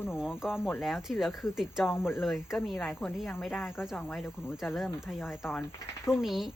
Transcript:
หนูก็หมดแล้วที่เหลือคือติดจองหมดเลย ก็มีหลายคนที่ยังไม่ได้ก็จองไว้เดี๋ยวคุณหนูจะเริ่มทยอยตอนพรุ่งนี้